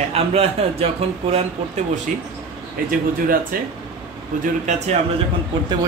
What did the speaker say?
আমরা যখন কোরআন পড়তে বসি, এই যে হুজুর আছে, হুজুর কাছে আমরা যখন পড়তে বসি।